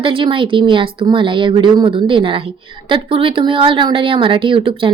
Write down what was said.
बद्दलची माहिती मी आज तुम्हाला या व्हिडिओमधून देणार आहे. तत्पूर्वी तुम्ही ऑलराऊंडर या मराठी यूट्यूब चॅनल.